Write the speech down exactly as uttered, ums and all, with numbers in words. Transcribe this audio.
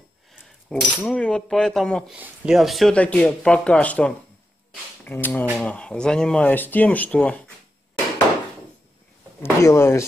Вот. Ну и вот поэтому я все-таки пока что занимаюсь тем, что делаю.